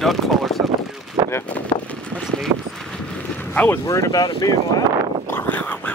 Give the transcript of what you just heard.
Duck call or something too. Yeah. That's neat. I was worried about it being loud.